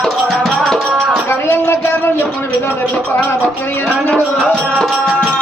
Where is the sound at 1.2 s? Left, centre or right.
Left.